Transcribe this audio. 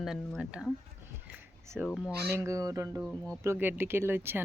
అనమాట. So morning 2 మోపులు గడ్డికి వెళ్ళి వచ్చాను.